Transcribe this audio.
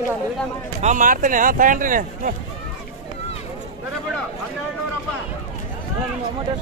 ಹಾಂ, ಮಾಡ್ತೇನೆ. ಹಾಂ, ತಗೊಂಡ್ರಿ.